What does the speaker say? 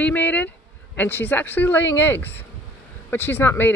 Mated, and she's actually laying eggs, but she's not mated.